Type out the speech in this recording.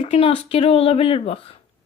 Türk'ün askeri olabilir bak.